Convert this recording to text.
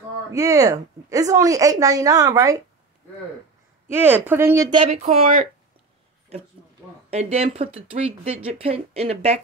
Yeah, it's only $8.99, right? Yeah. Yeah, put in your debit card and then put the 3-digit pin in the back.